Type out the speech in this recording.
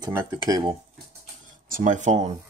Connect the cable to my phone.